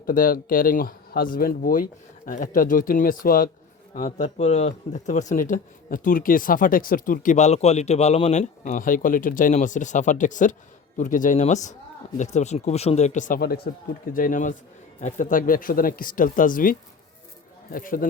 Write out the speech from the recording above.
একটা carrying husband বই, একটা জৈতুন মেসওয়াক, তারপর দেখতে পাচ্ছেন এটা তুর্কি সাফাটেক্সের তুর্কি ভালো কোয়ালিটি, ভালো মানের হাই কোয়ালিটির জাইনামাজ। এটা সাফাটেক্সের তুর্কি জাইনামাজ দেখতে পাচ্ছেন, খুবই সুন্দর একটা সাফাটেক্সের তুর্কি জাইনামাজ। একটা থাকবে 100 দানা ক্রিস্টাল তাজবি, 100 দানা।